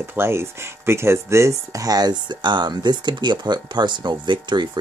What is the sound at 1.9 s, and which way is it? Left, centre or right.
Speech, right.